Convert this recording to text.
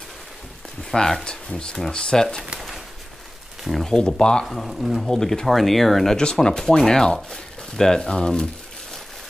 In fact, I'm just going to hold the box, I'm going to hold the guitar in the air, and I just want to point out that